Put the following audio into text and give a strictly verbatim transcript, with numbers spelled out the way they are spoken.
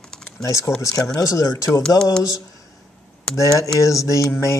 Nice corpus cavernosa. There are two of those. That is the main.